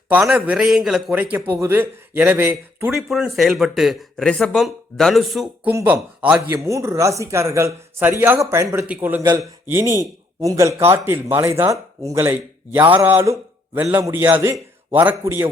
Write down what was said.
பண விரயங்களை குறைக்க போகுது. எனவே துடிப்புடன் செயல்பட்டு ரிஷபம், தனுசு, கும்பம் ஆகிய 3 ராசிக்காரர்கள் சரியாக பயன்படுத்திக் கொள்ளுங்கள். இனி உங்கள் காட்டில் மழைதான், உங்களை யாராலும் வெல்ல முடியாது. வரக்கூடிய